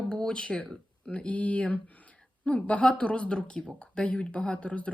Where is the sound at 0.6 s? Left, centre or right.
Left.